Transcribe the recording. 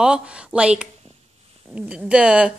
Like the